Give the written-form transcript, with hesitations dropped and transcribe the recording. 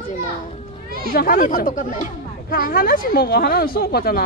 뭐. 이거 하나 다 똑같네. 하나씩 먹어. 하나는 수업 거잖아.